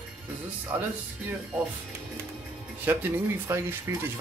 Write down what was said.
Das ist alles hier off. Ich habe den irgendwie freigespielt. Ich